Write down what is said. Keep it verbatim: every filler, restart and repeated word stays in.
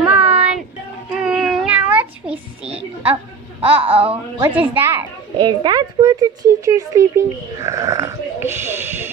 Come on. Mm, now let me see. Oh, uh-oh. What is that? Is that where the teacher's sleeping?